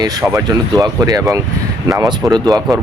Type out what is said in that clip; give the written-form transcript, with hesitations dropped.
সবার জন্য দোয়া করি এবং নামাজ পড়ে দোয়া করব।